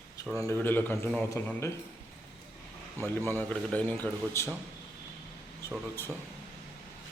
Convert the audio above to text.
చూడండి, వీడియోలో కంటిన్యూ అవుతుందండి. మళ్ళీ మనం ఇక్కడికి డైనింగ్ కాడికి వచ్చాం, చూడవచ్చు.